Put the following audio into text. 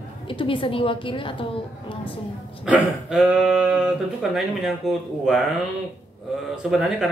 Itu bisa diwakili atau langsung? Tentu karena ini menyangkut uang, sebenarnya karena.